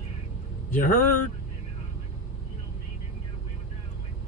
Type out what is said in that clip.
You heard?